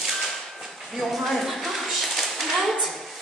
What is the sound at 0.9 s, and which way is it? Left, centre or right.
Speech, centre.